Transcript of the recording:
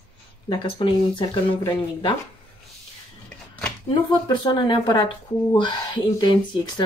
Dacă spune inițial că nu vrea nimic, da? Nu văd persoana neapărat cu intenții extrem.